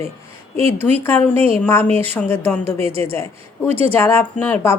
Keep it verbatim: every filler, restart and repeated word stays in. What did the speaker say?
এই দুই কারণেই মা মেয়ের সঙ্গে দ্বন্দ্ব বেজে যায়। ওই যে যারা আপনার বাবা।